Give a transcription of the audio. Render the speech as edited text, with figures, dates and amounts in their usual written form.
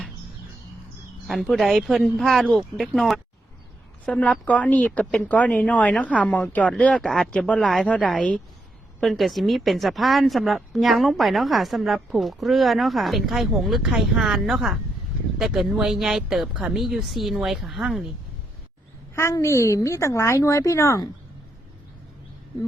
คันผู้ใดเพิ่นพาลูกเด็กน้อย สำหรับเกาะนี้ก็เป็นเกาะน้อยๆ เนาะค่ะ หม่องจอดเรือก็อาจจะบ่หลายเท่าใด เพิ่นก็สิมีเป็นสะพานสำหรับย่างลงไปเนาะค่ะ สำหรับผูกเรือเนาะค่ะ เป็นไข่หงส์หรือไข่ห่านเนาะค่ะ แต่ก็หน่วยใหญ่เติบค่ะ มีอยู่สี่หน่วยค่ะ ฮังนี่ ฮังนี่มีตั้งหลายหน่วยพี่น้อง